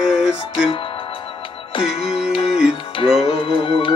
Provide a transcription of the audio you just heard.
Heathrow.